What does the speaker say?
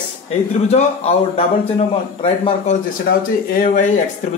ଏଇ ତ୍ରିଭୁଜ ଆଉ ଡବଲ ଚିହ୍ନ ରାଇଟ୍ ମାର୍କ କରୁଛି, ସେଟା ହଉଛି AYX ତ୍ରିଭୁଜ।